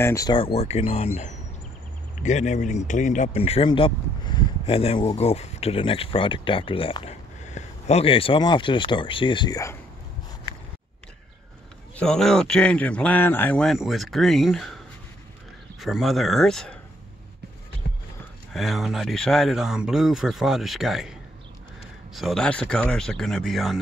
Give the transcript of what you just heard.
And start working on getting everything cleaned up and trimmed up, and then we'll go to the next project after that. Okay, so I'm off to the store. See ya, see ya. So a little change in plan. I went with green for Mother Earth, and I decided on blue for Father Sky. So that's the colors that are going to be on.